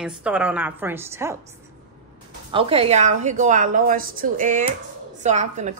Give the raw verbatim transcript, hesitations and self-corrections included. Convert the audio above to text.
And start on our French toast. Okay, y'all, here go our large two eggs. So I'm finna